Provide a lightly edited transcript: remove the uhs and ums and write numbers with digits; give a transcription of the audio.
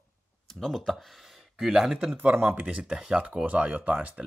No mutta kyllähän niitä nyt varmaan piti sitten jatko-osaa jotain sitten.